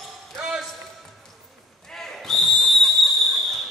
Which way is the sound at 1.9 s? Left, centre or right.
Centre.